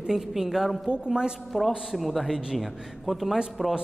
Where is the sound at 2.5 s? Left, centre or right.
Centre.